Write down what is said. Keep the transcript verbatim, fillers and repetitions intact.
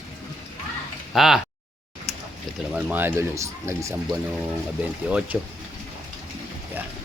Ha? Ito naman mga idol, yung is- nag-isang buwan nung twenty-eight. Yan.